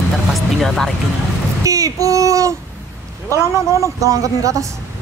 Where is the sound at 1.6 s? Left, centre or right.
Right.